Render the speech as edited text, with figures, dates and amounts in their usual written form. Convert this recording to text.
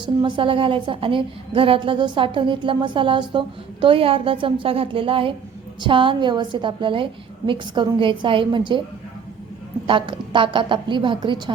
लसूण मसाला घालायचा आणि घरातला जो साठवणीतला मसाला असतो तोही अर्धा चमचा घातलेला आहे. छान व्यवस्थित आपल्याला हे मिक्स करून घ्यायचं आहे, म्हणजे ताकात आपली भाकरी छान.